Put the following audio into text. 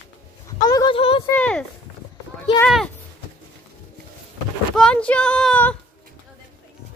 Oh my god, horses! Yes! Bonjour!